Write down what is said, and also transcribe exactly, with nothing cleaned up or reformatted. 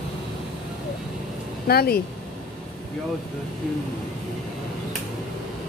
哪里？标识。